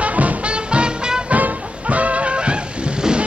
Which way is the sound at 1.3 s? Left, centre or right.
Right.